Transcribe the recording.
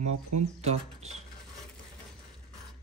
Maak contact.